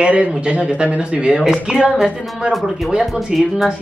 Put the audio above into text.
Muchachas que están viendo este video, escríbanme a este número porque voy a conseguir una